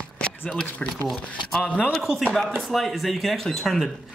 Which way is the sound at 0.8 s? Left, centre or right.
Left.